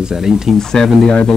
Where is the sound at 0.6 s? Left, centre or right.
Centre.